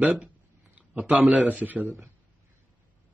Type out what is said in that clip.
الباب، الطعم لا يؤثر في هذا الباب.